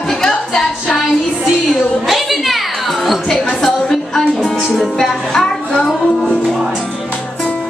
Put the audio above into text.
Pick up that shiny steel. Baby now! Take myself an onion to the back I go.